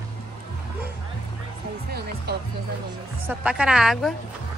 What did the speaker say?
Só isso eu na escola com seus alunos. Só taca na água.